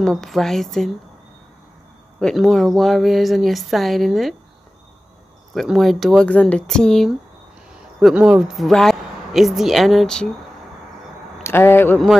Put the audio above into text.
Uprising with more warriors on your side in it, with more dogs on the team, with more right is the energy. All right, with more.